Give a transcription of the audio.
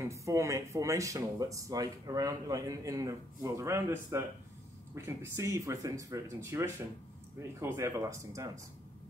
Formational that's like around, like in the world around us that we can perceive with introverted intuition, that he calls the everlasting dance.